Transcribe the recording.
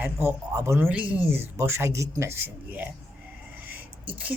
O aboneliğiniz boşa gitmesin diye. İki